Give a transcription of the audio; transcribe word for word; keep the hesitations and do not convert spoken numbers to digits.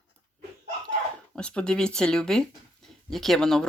Ось подивіться, любі, яке воно в